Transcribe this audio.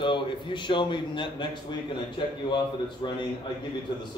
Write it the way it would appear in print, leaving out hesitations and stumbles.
So if you show me next week and I check you off that it's running, I give you to the